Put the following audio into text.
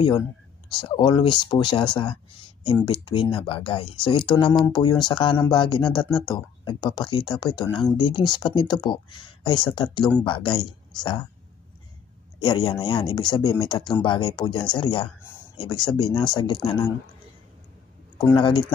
Yun, always po siya sa in between na bagay. So ito naman po yung sa kanang bahagi na dot na to, nagpapakita po ito na ang digging spot nito po ay sa tatlong bagay sa area na yan. Ibig sabihin may tatlong bagay po dyan sa area. Ibig sabihin nasa gitna ng, kung nakagitna